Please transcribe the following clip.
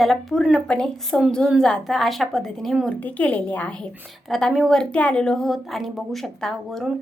त्याला पूर्णपणे समजून जातं, अशा पद्धतीने मूर्ती केलेली आहे. तर आता आम्ही वरती आलेलो आहोत आणि बघू शकता वरून.